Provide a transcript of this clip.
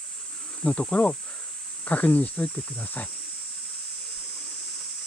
のところを確認しておいてください。